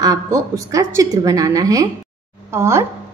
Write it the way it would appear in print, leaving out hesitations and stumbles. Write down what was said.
आपको उसका चित्र बनाना है और।